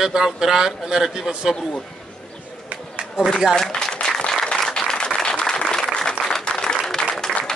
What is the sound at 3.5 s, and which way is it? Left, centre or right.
Applause, centre.